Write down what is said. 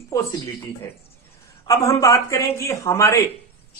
Possibility है। अब हम बात करें कि हमारे